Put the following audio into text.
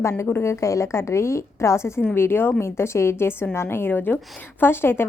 బండగురకాయల curry processing video మీతో share చేస్తున్నాను ఈరోజు. ఫస్ట్ అయితే.